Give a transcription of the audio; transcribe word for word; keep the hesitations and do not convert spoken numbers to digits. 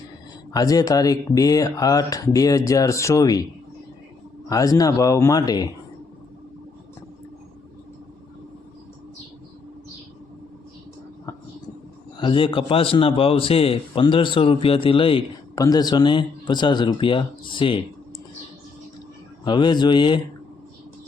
આજે તારીખ બે આઠ બે હજાર ચોવીસ. આજના ભાવ માટે આજે કપાસના ભાવ છે પંદરસો રૂપિયાથી લઈ પંદરસો ને પચાસ રૂપિયા છે. હવે જોઈએ.